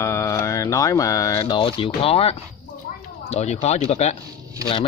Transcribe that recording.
Nói mà độ chịu khó, độ chịu khó chịu cực á là.